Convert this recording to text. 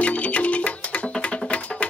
(no speech)